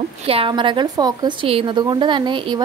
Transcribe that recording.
ക്യാമറകൾ ഫോക്കസ് ചെയ്യുന്നത് കൊണ്ട് തന്നെ ഇവ